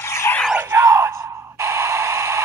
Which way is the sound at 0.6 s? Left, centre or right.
Right.